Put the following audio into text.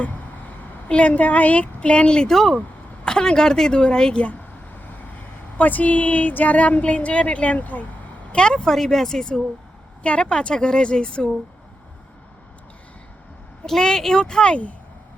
એટલે એમ થાય, આ એક પ્લેન લીધું અને ઘરથી દૂર આવી ગયા. પછી જ્યારે આમ પ્લેન જોઈએ ને એટલે એમ થાય, ક્યારે ફરી બેસીશું, ક્યારે પાછા ઘરે જઈશું? એટલે એવું થાય.